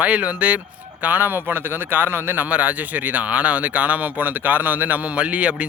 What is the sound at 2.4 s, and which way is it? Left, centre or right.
Speech, right.